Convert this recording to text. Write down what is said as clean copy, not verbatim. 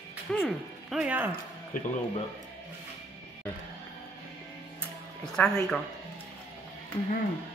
Oh yeah. Take a little bit. Está rico.